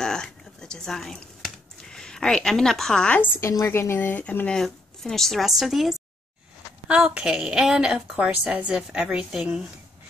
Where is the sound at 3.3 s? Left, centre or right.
Left.